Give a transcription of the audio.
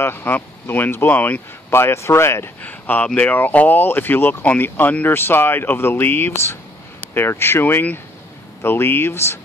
oh, the wind's blowing, by a thread. They are all, if you look on the underside of the leaves, they are chewing the leaves.